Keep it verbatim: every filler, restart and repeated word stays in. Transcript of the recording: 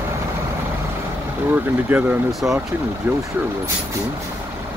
We're working together on this auction with Joe Sherwood's team.